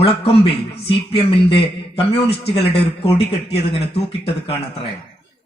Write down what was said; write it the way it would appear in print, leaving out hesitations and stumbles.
മുളക്കൊമ്പിൽ CPM-ന്റെ കമ്മ്യൂണിസ്റ്റുകളുടെ ഒരു കൊടി കെട്ടിയത് ഇങ്ങനെ തൂക്കിട്ടത് കാണത്രേ.